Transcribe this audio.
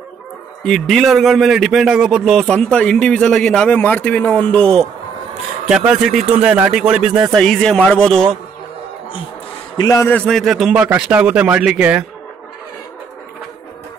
ಈ ಡೀಲರ್ಗಳ ಮೇಲೆ ಡಿಪೆಂಡ್ ಆಗೋ ಬದಲು ಸ್ವಂತ ಇಂಡಿವಿಜುವಲ್ ಆಗಿ ನಾವೇ ಮಾಡ್ತೀವಿ ಅನ್ನೋ ಒಂದು ಕೆಪಾಸಿಟಿ ಇತ್ತು ಅಂದರೆ ನಾಟಿ ಕೋಳಿ ಬಿಸ್ನೆಸ್ ಈಸಿಯಾಗಿ ಮಾಡ್ಬೋದು. ಇಲ್ಲ ಅಂದರೆ ಸ್ನೇಹಿತರೆ ತುಂಬ ಕಷ್ಟ ಆಗುತ್ತೆ ಮಾಡಲಿಕ್ಕೆ.